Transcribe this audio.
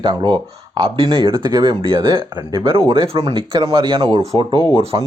அப்படின்னு எடுத்துக்கவே முடியாது. ரெண்டு பேரும் ஒரே ஃப்ரேமில் நிற்கிற மாதிரியான ஒரு ஃபோட்டோ, ஒரு.